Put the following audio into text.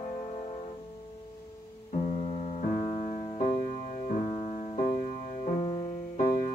(no speech)